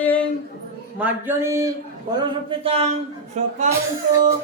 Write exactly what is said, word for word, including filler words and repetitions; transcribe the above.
মার্জনী কলসপেতাং সকালঙ্ক।